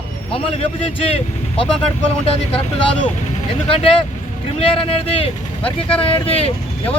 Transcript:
మమ్మల్ని విభజించి పబ్బం కట్టుకోవాలంటే అది కరెక్ట్ కాదు. ఎందుకంటే క్రిమిలేయర్ అనేది, వర్గీకరణ అనేది ఎవరు.